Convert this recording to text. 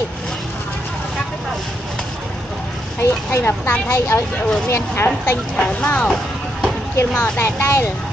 ហើយមកផ្ដាំថៃឲ្យមានច្រើនទិញច្រើនមកខ្ញុំជិលមកដែរ។